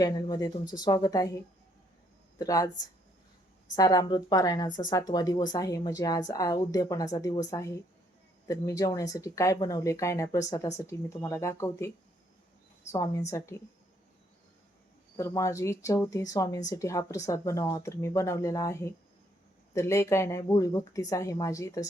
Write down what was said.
चॅनलमध्ये तुमचं स्वागत आहे. तर आज सारामृत पारायणाचा सातवा दिवस आहे, म्हणजे आज उद्यापनाचा दिवस आहे. तर मी जेवण्यासाठी काय बनवले काय नाही प्रसादासाठी मी तुम्हाला दाखवते स्वामींसाठी. तर माझी इच्छा होती स्वामींसाठी हा प्रसाद बनवावा, तर मी बनवलेला आहे. तर लय काय नाही, भोळी भक्तीच आहे माझी. तर.